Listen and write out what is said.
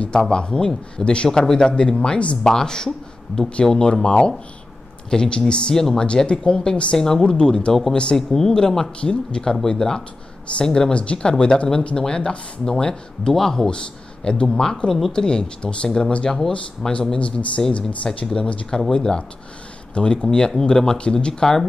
Estava ruim, eu deixei o carboidrato dele mais baixo do que o normal, que a gente inicia numa dieta, e compensei na gordura. Então eu comecei com 1 grama quilo de carboidrato, 100 gramas de carboidrato, lembrando que não é do arroz, é do macronutriente. Então 100 gramas de arroz, mais ou menos 26, 27 gramas de carboidrato. Então ele comia 1 grama quilo de carbo.